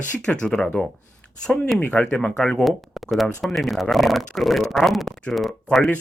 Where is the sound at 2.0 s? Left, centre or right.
Centre.